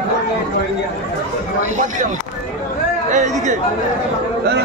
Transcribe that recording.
এইদিকে।